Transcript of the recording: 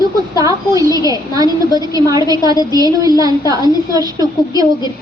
ಬದುಕು ಸಾಕು ಇಲ್ಲಿಗೆ, ನಾನಿನ್ನು ಬದುಕಿ ಮಾಡಬೇಕಾದದ್ದು ಏನೂ ಇಲ್ಲ ಅಂತ ಅನ್ನಿಸುವಷ್ಟು ಕುಗ್ಗಿ ಹೋಗಿರ್ತಾರೆ.